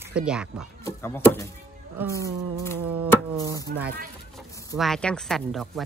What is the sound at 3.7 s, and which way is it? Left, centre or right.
Speech, right.